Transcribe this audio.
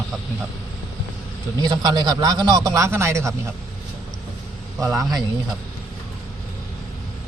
ครับนี่ครับ จุดนี้สำคัญเลยครับ ล้างข้างนอกต้องล้างข้างในด้วยครับนี่ครับ ก็ล้างให้อย่างนี้ครับ